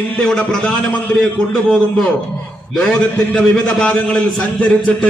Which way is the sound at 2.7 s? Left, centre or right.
Centre.